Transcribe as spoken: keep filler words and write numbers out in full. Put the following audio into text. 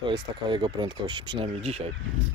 To jest taka jego prędkość, przynajmniej dzisiaj.